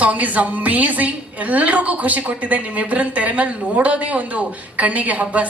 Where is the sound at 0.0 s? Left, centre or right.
Right.